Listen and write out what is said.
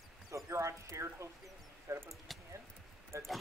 So if you're on shared hosting and you set up a VPN, that